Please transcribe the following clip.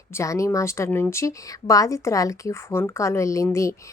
Johnny master నుంచి బాధితురాలికి phone call వెళ్ళింది.